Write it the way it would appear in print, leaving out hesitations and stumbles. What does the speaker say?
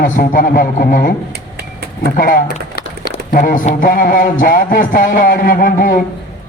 సుల్తానాబాద్కు ఉన్నది. ఇక్కడ మరి సుల్తానాబాద్ జాతీయ స్థాయిలో ఆడినటువంటి.